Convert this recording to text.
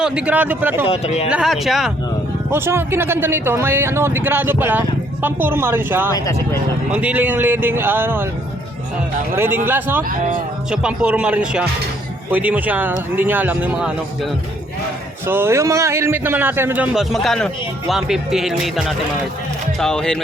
Degrado pala to. Ito, 300. Lahat siya. Oo. O so kinaganda nito, may ano, degrado pala. Pampurma rin siya. 50, 50. Hindi lang yung leading ano, reading glass, no? So pampurma rin siya. Pwede mo siya, hindi niya alam yung mga ano, ganun. So yung mga helmet naman natin doon, boss, magkano? 150 helmet natin mga guys. So helmet.